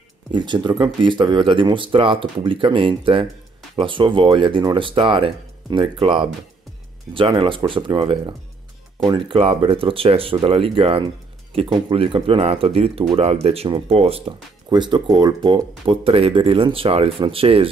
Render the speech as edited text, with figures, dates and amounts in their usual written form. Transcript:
Il centrocampista aveva già dimostrato pubblicamente la sua voglia di non restare nel club già nella scorsa primavera, con il club retrocesso dalla Ligue 1 che conclude il campionato addirittura al 10º posto. Questo colpo potrebbe rilanciare il francese.